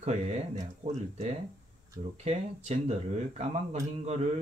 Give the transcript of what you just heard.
스피커에 내가 꽂을 때 이렇게 젠더를 까만 거 흰 거를.